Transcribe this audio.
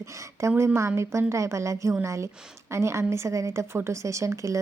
त्यामुळे मामी पण रायबाला घेऊन आली आणि आम्ही सगळ्यांनी त्या फोटो सेशन केलं.